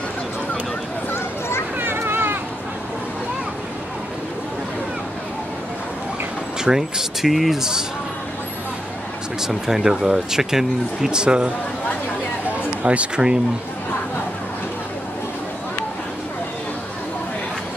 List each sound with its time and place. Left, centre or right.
1.8 s a sound: right
6.6 s speech: centre
9.4 s speech: centre
12.8 s speech: right